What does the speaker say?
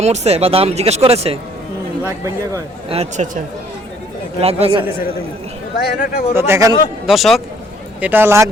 উঠছে বা দাম জিজ্ঞেস করেছে? লাখ ভেঙে কয়। আচ্ছা আচ্ছা, লাখ ভেঙে। তো দেখেন দর্শক, এটা লাখ।